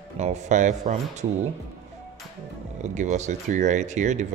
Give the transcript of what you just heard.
Now 5 from 2 will give us a 3 right here.